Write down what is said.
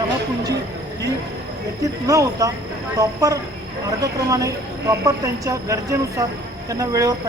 जमापुंजी ही व्यतीत न होता प्रॉपर मार्गक्रमाने, प्रॉपर त्यांच्या गरजेनुसार त्यांना वेळेवर.